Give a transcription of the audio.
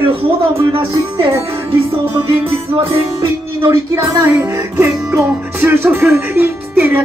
るほど虚しくて、理想と現実は天秤に乗り切らない。結婚、就職、生きてりゃ。